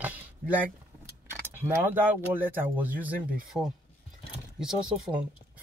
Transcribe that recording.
Like my other wallet I was using before, it's also from.